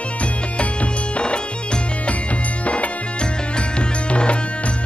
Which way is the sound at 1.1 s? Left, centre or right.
Left.